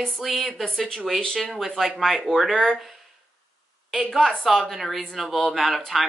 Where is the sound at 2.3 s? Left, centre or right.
Left.